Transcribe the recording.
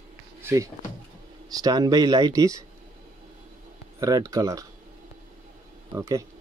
See, standby light is red color. Okay.